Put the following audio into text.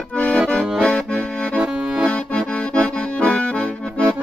(no speech)